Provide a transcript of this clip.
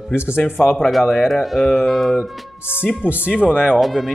Por isso que eu sempre falo pra galera, se possível, né, obviamente.